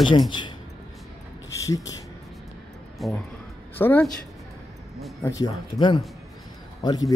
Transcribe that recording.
Gente, que chique. Ó, restaurante. Aqui, ó, tá vendo? Olha que